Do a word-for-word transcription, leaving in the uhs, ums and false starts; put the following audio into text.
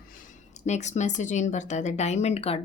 Next message ಏನು ಬರ್ತಾ ಇದೆ? Diamond card.